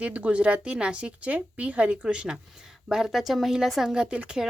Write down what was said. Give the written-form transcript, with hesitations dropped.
गुजराती, नाशिकचे पी हरिकृष्णा. भारताच्या महिला संघातील खेळ.